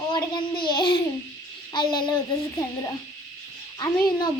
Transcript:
ಹೊಡ್ಕೊಂಡು ಅಲ್ಲೆಲ್ಲ ಉದುರ್ಸ್ಕೊಂಡ್ರು. ಆಮೇಲೆ ಇನ್ನೊಬ್ಬ.